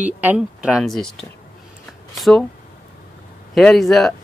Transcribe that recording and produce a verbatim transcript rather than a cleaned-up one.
N transistor. So here is a